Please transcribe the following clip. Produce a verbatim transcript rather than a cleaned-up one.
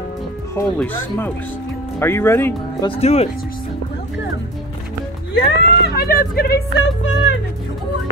Holy smokes. Are you ready? Let's do it. You're so welcome. Yeah, I know it's gonna be so fun.